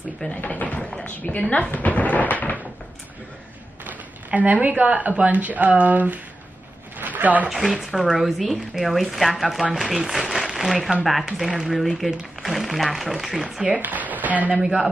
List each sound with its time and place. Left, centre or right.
0.3 s a woman's voice: left
1.7 s a sound: left
3.8 s speech: right
7.0 s a sound: right
7.4 s speech: centre
13.7 s speech: right
14.6 s speech: centre